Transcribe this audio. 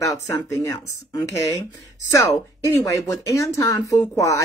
About something else, okay? So anyway, with Antoine Fuqua,